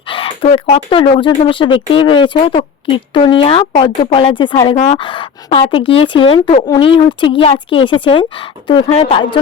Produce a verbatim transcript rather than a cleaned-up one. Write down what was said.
তো কত লোকজন তোমরা সেটা দেখতেই পেরেছো। তো কীর্তনিয়া পদ্মপলা যে সারেগামা পাতে গিয়েছিলেন, তো উনি হচ্ছে গিয়ে আজকে এসেছেন। তো এখানে তার জন্য।